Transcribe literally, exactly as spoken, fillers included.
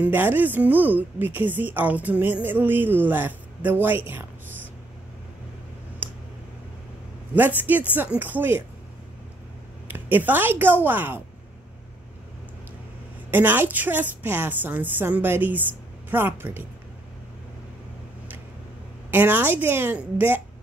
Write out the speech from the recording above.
That is moot because he ultimately left the White House. Let's get something clear. If I go out and I trespass on somebody's property, and I then that